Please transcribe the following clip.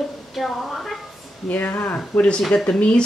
Dots. Yeah. What has he got, the